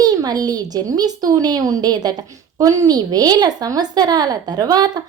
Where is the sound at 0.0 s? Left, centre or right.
Right.